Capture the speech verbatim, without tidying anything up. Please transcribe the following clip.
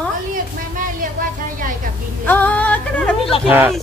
เรียกแม่แม่เรียกว่าชายใหญ่กับหญิงเล็ก เออก็นั่นแหละพี่ก็คิดว่ามี